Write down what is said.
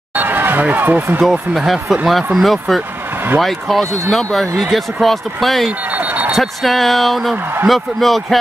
All right, 4th and goal from the half-foot line for Milford. White calls his number. He gets across the plane. Touchdown, Milford Mill.